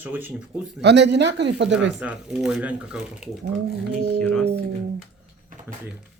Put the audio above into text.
Очень вкусный. Вони однакові, подивись. Да. Ой, глянь, какая упаковка. Нихера себе. Смотри.